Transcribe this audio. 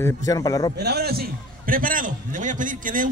Pusieron para la ropa. Pero ahora sí, preparado. Le voy a pedir que dé un